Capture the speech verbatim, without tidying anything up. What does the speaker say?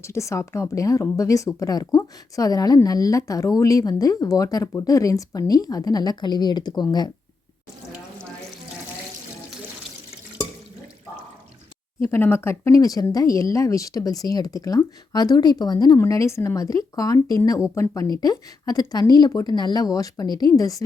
வச்சுட்டு சாப்பிட்டோம் அப்படின்னா ரொம்பவே சூப்பராக இருக்கும். ஸோ அதனால் நல்லா தரோலி வந்து வாட்டர் போட்டு ரின்ஸ் பண்ணி அதை நல்லா கழுவி எடுத்துக்கோங்க. இப்போ நம்ம கட் பண்ணி வச்சுருந்த எல்லா வெஜிடபிள்ஸையும் எடுத்துக்கலாம். அதோடு இப்போ வந்து நான் முன்னாடியே சொன்ன மாதிரி கார்ன் டின்னை ஓப்பன் பண்ணிவிட்டு அதை தண்ணியில் போட்டு நல்லா வாஷ் பண்ணிவிட்டு இந்த.